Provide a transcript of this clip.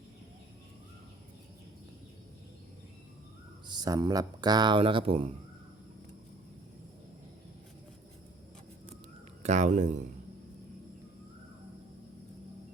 สำหรับ9นะครับผม 91